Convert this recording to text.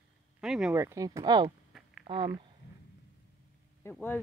I don't even know where it came from. Oh, it was